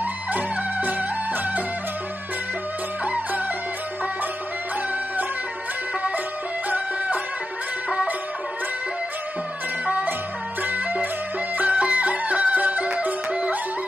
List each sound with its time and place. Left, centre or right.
0.0 s music: right
10.6 s music: right